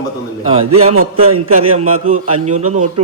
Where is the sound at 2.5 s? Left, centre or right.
Right.